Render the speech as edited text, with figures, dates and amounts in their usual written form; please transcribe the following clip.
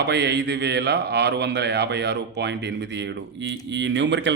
55,656.87. ఈ న్యూమరికల్.